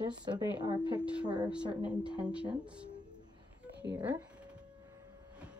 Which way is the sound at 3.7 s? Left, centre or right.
Right.